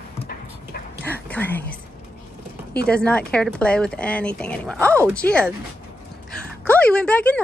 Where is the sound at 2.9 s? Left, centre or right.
Centre.